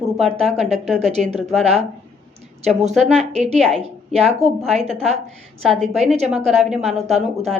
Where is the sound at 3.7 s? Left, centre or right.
Centre.